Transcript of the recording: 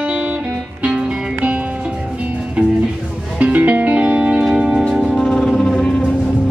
(no speech)